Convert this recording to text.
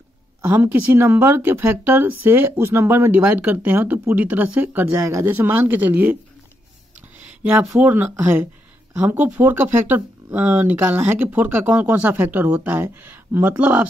हम किसी नंबर के फैक्टर से उस नंबर में डिवाइड करते हैं तो पूरी तरह से कट जाएगा। जैसे मान के चलिए यहाँ 4 है, हमको 4 का फैक्टर निकालना है कि 4 का कौन कौन सा फैक्टर होता है। मतलब आप।